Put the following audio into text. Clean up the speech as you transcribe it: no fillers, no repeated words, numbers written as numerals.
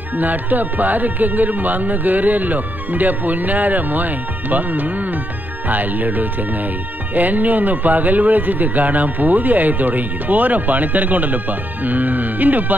നട്ടപ്പാരക്കെങ്കിലും വന്ന് കേറിയല്ലോ എന്റെ പുന്നാര മോൻ. അല്ലടോ ചങ്ങായി, എന്നെ ഒന്ന് പകൽ വിളിച്ചിട്ട് കാണാൻ പൂതിയായി തുടങ്ങി. ഓരോ പണിത്തിരക്കുണ്ടല്ലോ ഉപ്പ. എന്റെ ഉപ്പ.